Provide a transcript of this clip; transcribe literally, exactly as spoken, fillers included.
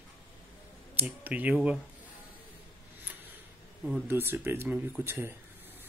एक तो ये हुआ और दूसरे पेज में भी कुछ है।